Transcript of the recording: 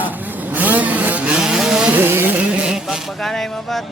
Bakbakanay mga bat.